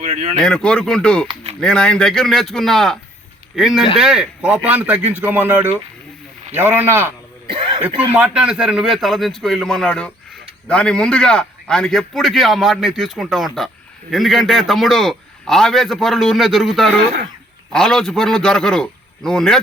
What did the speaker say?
నేను కోరుకుంటూ, నేను ఆయన దగ్గర నేర్చుకున్న ఏంటంటే కోపాన్ని తగ్గించుకోమన్నాడు. ఎవరన్నా ఎక్కువ మాట్లాడినా సరే నువ్వే తలదించుకో ఇల్లుమన్నాడు. దాని ముందుగా ఆయనకి ఎప్పటికీ ఆ మాటని తీసుకుంటా ఉంటా. ఎందుకంటే తమ్ముడు, ఆవేశ పరులు ఊరినే దొరుకుతారు, ఆలోచన పరులు దొరకరు. నువ్వు.